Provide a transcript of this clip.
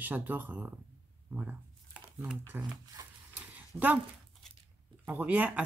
J'adore, voilà. Donc, on revient à